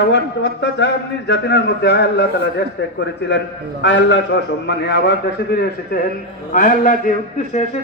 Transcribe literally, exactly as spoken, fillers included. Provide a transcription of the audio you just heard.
অত্যাচার নির্যাতনের মধ্যে আয় আল্লাহ তাআলা দেশ ত্যাগ করেছিলেন। আয় আল্লাহ, সসম্মানে আবার দেশে ফিরে এসেছেন। আয় আল্লাহ, যে উদ্দেশ্যে এসে।